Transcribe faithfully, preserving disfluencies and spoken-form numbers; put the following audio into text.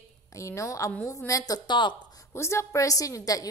you know, a movement to talk. Who's the person that you